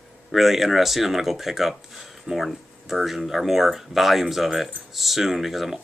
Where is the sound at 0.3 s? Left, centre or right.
Centre.